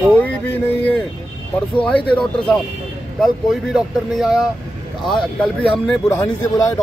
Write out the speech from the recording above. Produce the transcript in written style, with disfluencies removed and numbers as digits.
कोई भी नहीं है। परसों आए थे डॉक्टर साहब, कल कोई भी डॉक्टर नहीं आया। कल भी हमने बुरहानी से बुलाया।